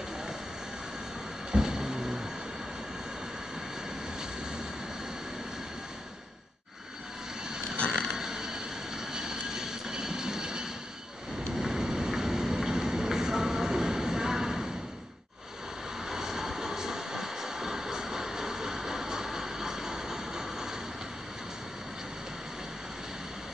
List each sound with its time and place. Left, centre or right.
1.5 s vehicle: centre
7.9 s vehicle: centre
11.5 s a sound: centre
16.1 s vehicle: centre